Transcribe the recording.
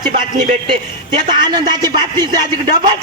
बातमी भेटते. ते तर आनंदाची बातमी डबल.